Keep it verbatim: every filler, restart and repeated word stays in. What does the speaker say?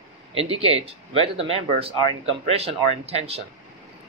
Indicate whether the members are in compression or in tension.